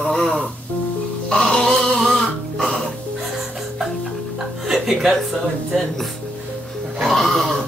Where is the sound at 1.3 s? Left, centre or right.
Centre.